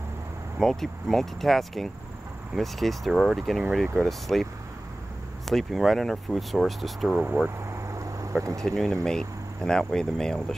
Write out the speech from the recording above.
Multitasking. In this case, they're already getting ready to go to sleep. Sleeping right on her food source, the Sterilwort, but continuing to mate, and that way the male, the